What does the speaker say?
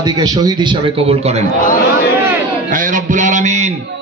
দিকে শহীদ হিসাবে কবুল করেন। রব্বুল আলামিন।